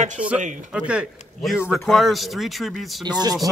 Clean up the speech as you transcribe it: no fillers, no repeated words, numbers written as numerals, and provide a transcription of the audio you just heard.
Actual name. Okay, you requires 3 tributes to normal